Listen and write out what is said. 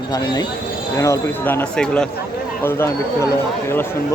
ধানই নেই, এখানে অল্প কিছু ধান আছে, এগুলো কত দামে বিক্রি হলো এগুলো শুনবো।